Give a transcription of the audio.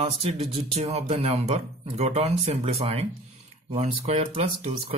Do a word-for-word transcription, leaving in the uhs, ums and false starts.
Last digit of the number got on simplifying one square plus two square.